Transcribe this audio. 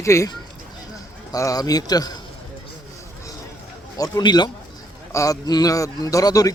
থেকে আমি একটা অটো নিলাম, দরাদরি।